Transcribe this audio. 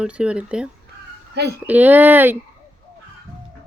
বাড়িতে। এই।